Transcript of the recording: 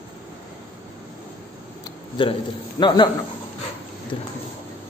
इधर इधर, no no no, इधर।